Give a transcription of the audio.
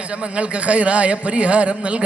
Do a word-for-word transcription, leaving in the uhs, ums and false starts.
വിഷമങ്ങൾക്ക് ഖൈറായ പരിഹാരം നൽകണം.